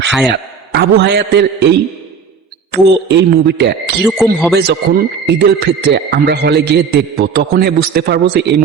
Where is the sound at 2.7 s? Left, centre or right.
Right.